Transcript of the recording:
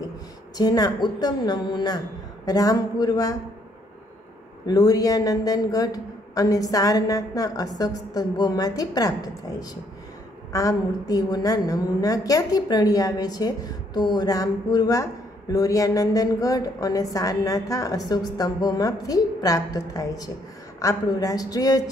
જેના ઉત્તમ નમૂના રામપુરવા, લોરિયા નંદનગઢ અને સારનાથના અશોક સ્તંભોમાંથી પ્રાપ્ત થાય છે. આ મૂર્તિઓના નમૂના ક્યાંથી મળી આવે છે? તો રામપુરવા, લોરિયા નંદનગઢ અને સારનાથના અશોક સ્તંભોમાંથી પ્રાપ્ત થાય છે. આપણું રાષ્ટ્રીય